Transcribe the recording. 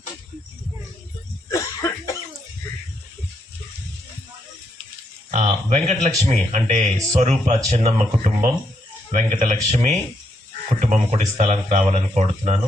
వెంకటలక్ష్మి అంటే స్వరూప చిన్నమ్మ కుటుంబం, వెంకటలక్ష్మి కుటుంబం కూడా స్థలానికి రావాలని కోరుతున్నాను.